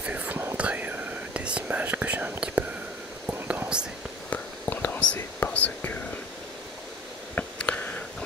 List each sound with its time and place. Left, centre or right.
0.0 s whispering: right
4.3 s whispering: left
7.3 s a sound: centre